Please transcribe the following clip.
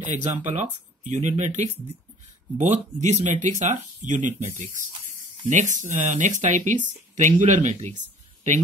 Example of unit matrix. Both these matrix are unit matrix. Next type is triangular matrix.